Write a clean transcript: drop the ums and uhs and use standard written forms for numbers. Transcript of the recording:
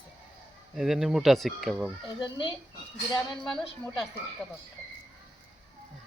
এই জন্য মোটা শিক কাবাব। এই জন্যে গ্রামের মানুষ মোটা শিক কাবাব খায়।